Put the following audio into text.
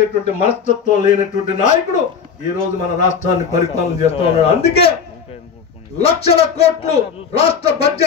మనస్తత్వం లేనటువంటి నాయకుడు ఈ రోజు మన రాష్ట్రాన్ని పరిపాలన చేస్తా ఉన్నాడు. అందుకే లక్షల కోట్లు రాష్ట్ర బడ్జెట్.